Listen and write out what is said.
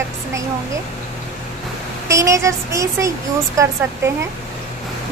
नहीं होंगे। टीनेजर्स भी इसे यूज़ कर सकते हैं।